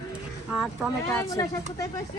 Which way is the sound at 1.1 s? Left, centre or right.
Centre.